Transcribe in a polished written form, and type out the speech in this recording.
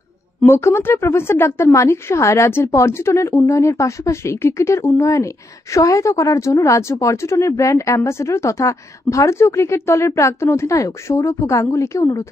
মুখ্যমন্ত্রী professor doctor Manik Saha রাজ্যের পর্যটনের উন্নয়নের পাশাপাশি ক্রিকেটের উন্নয়নে সহায়তা করার জন্য রাজ্য পর্যটনের ব্র্যান্ড অ্যাম্বাসেডর তথা ভারতীয় ক্রিকেট দলের প্রাক্তন অধিনায়ক সৌরভ গাঙ্গুলিকে অনুরোধ।